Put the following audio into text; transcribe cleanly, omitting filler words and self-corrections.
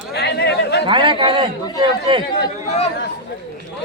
काय नाही, काय नाही, ओके ओके.